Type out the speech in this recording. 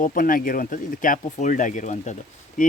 Open ಆಗಿರುವಂಥದ್ದು, ಇದು cap fold ಆಗಿರುವಂಥದ್ದು. ಈ